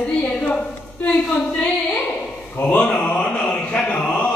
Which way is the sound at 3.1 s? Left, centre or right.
Centre.